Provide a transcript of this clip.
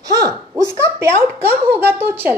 हाँ, उसका पे आउट कम होगा तो चल।